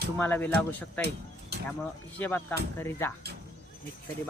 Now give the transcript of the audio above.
तुम्हाला बी लागू शकताय. त्यामुळं हिशेबात काम करी जा. मी तरी.